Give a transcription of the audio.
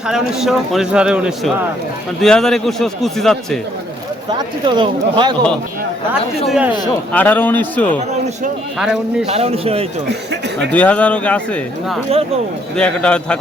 1950। 1900, 1950, মানে 2000 2100 কুচি যাচ্ছে। 1800 1900। 1950, 1950 এই তো। 2000 ওকে আছে, দুই একটা থাক।